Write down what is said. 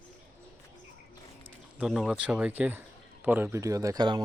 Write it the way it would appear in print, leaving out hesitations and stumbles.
ধন্যবাদ সবাইকে। পরের ভিডিও দেখার।